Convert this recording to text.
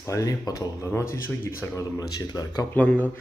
Спальня, потолок lar натяжной, gipsokarton bilan chetlari qoplangan.